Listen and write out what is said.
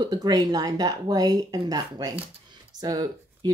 Put the grain line that way and that way. So, you